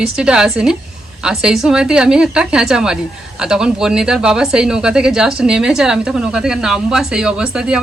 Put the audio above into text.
বৃষ্টিটা আসেনি। আর সেই সময়তেই আমি একটা খেঁচা মারি, আর তখন বর্ণিতার বাবা সেই নৌকা থেকে জাস্ট নেমেছে, আর আমি তখন নৌকা থেকে নামবো, আর সেই অবস্থা দিয়ে।